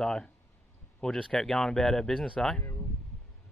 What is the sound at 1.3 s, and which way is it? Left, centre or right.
Speech, centre.